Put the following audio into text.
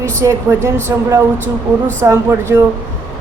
વિશે એક ભજન સંભળાવું છું, પૂરું સાંભળજો.